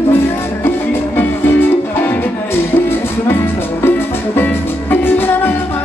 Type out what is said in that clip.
Mira nada más.